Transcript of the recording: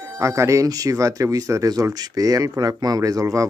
Acarieni și va trebui să rezolv și pe el. Până acum am rezolvat.